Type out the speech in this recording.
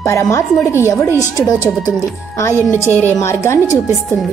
పరమాత్ముడికి ఎవడు ఇష్టుడో చెబుతుంది. ఆయన్ను చేరే మార్గాన్ని చూపిస్తుంది.